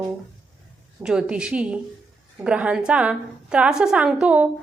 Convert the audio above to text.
ज्योतिषी ग्रहांचा त्रास सांगतो.